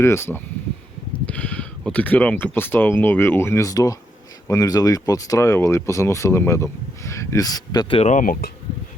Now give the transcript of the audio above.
Интересно. Отакі рамки поставив нові у гніздо. Вони взяли їх, поотстраювали і позаносили медом. Із п'яти рамок.